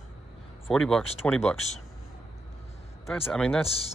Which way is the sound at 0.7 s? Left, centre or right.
Centre.